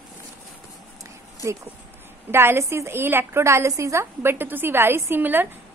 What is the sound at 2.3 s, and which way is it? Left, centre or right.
A woman's voice, right.